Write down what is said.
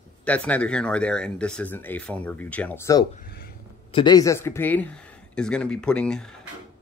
That's neither here nor there, and this isn't a phone review channel. So today's escapade is going to be putting